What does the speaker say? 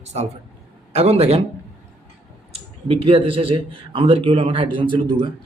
Sulphate. এখন দেখেন বিক্রিয়াতে শেষে আমাদের কী হলো, আমার হাইড্রোজেন ছিল দুগা।